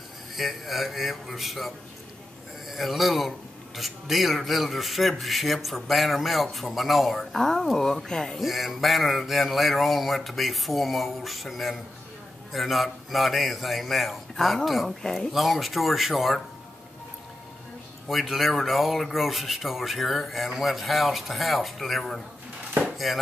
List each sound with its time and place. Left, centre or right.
0.4 s a man's voice: centre
2.7 s a man's voice: centre
18.0 s a man's voice: centre